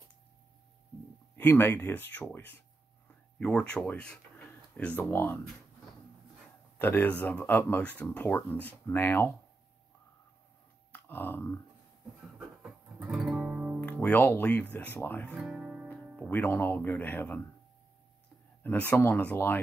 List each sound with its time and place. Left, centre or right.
1.3 s speech: left
3.1 s a sound: centre
3.8 s speech: centre
6.8 s speech: left
10.9 s a sound: left
13.0 s music: centre
14.1 s speech: left
15.5 s music: centre
16.2 s speech: left
18.6 s speech: left